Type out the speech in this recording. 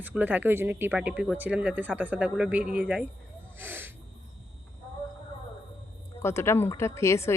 গুলো থাকে, ওই জন্য টিপাটিপি করছিলাম যাতে সাদা সাদাগুলো বেরিয়ে যায়। কতটা মুখটা ফ্রেশ হয়ে।